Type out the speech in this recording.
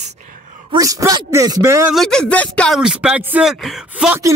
Respect this, man. Look at this guy respects it. Fucking.